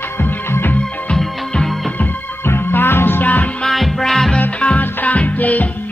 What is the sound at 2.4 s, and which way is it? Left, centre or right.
Music, left.